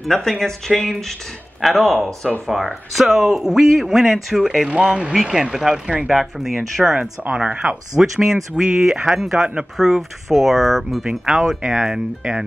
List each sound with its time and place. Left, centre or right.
0.0 s speech: centre
4.6 s speech: centre
7.0 s speech: right
8.0 s speech: centre
11.1 s speech: centre